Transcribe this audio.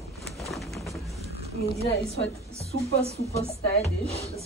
Medina ist heute super, super stylisch. Das